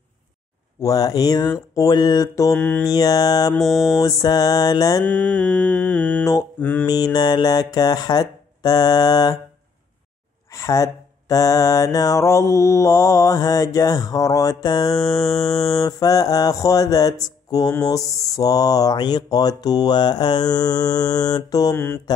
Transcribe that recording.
وإذ قلتم يا موسى لن نؤمن لك حتى نرى الله جهرة فأخذتكم الصاعقة وأنتم.